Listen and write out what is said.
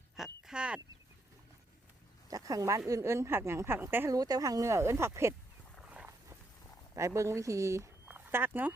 ผักคาด จากข้างบ้านอื่นเอิ้นผักหยังผักแต่รู้แต่ทางเหนือเอิ้นผักเผ็ด ไปเบิ่งวิธีตากเนาะ